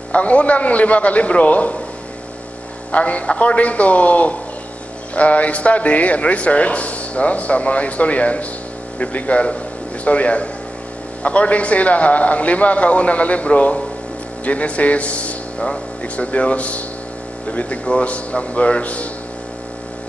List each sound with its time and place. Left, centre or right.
0.1 s speech: left
2.9 s speech: left